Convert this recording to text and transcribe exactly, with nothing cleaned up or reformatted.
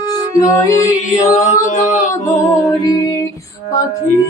লইয়া গাগরি পাখি।